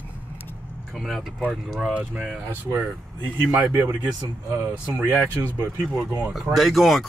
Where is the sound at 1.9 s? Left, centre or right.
Centre.